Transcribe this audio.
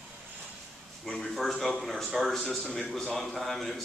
When we first opened our starter system, it was on time and it was